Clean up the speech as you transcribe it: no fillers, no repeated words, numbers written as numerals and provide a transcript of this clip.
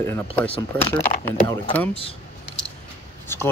And apply some pressure and out it comes. Let's go